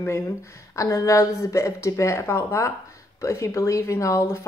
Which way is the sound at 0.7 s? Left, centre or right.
Left.